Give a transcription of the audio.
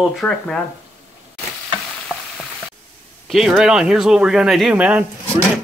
Little trick, man. Okay, right on. Here's what we're gonna do, man. We're gonna